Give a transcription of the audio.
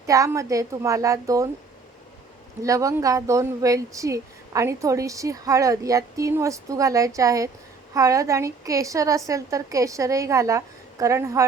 त्यामध्ये तुम्हाला 2 लवंगा, 2 वेलची आणि थोडीशी हळद या 3 वस्तू घालायच्या आहेत. हळद आणि केशर असेल तर केशरही घाला, कारण हळद.